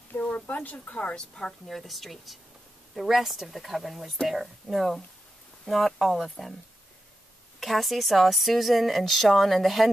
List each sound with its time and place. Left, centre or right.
0.1 s a sound: left
0.7 s a woman's voice: left
1.7 s a woman's voice: centre
7.6 s a woman's voice: centre